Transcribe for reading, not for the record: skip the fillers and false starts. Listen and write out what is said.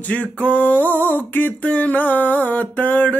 तुझको कितना तड़।